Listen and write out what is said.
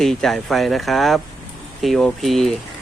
จ่ายไฟนะครับ TOP.